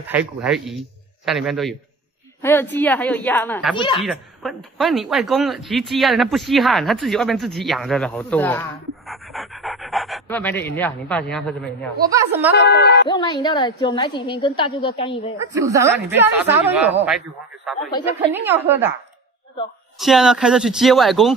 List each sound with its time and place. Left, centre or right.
0.1 s a woman's voice: centre
4.0 s a woman's voice: centre
12.1 s speech: centre
12.5 s music: left
13.1 s a woman's voice: centre
15.5 s speech: centre
18.3 s a woman's voice: centre
20.0 s a woman's voice: centre